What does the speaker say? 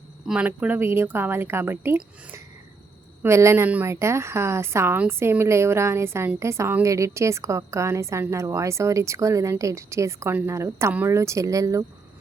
మనకు కూడా వీడియో కావాలి కాబట్టి వెళ్ళాను అనమాట. సాంగ్స్ ఏమి లేవురా అనేసి అంటే సాంగ్ ఎడిట్ చేసుకో అక్క అనేసి అంటున్నారు. వాయిస్ ఓవర్ ఇచ్చుకో లేదంటే ఎడిట్ చేసుకో అంటున్నారు. తమ్ముళ్ళు చెల్లెళ్ళు.